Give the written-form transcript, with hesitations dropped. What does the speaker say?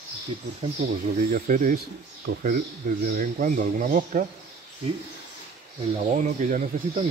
Aquí, por ejemplo, pues lo que hay que hacer es coger de vez en cuando alguna mosca y el abono que ya necesitan.